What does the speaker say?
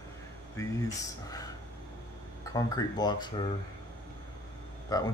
These concrete blocks are, that one.